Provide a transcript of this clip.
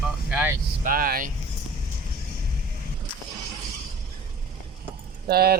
Guys, bye. Sir.